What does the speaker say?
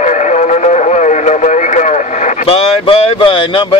Catch you on the next wave, number 8 gone. Bye, bye, bye. Number